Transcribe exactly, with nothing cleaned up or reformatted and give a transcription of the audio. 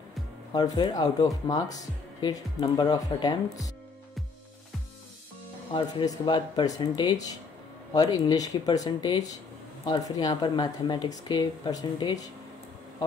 और फिर out of marks, फिर number of attempts, और फिर इसके बाद परसेंटेज और इंग्लिश की परसेंटेज, और फिर यहाँ पर मैथमेटिक्स के परसेंटेज।